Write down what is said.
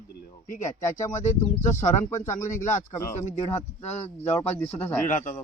दिले हो. ठीक आहे. त्याच्यामध्ये तुमचं सरंग पण चांगलं निघलं आज, कमीत कमी 1.5 हात जवळपास दिसतच आहे. 1.5 हाताचा.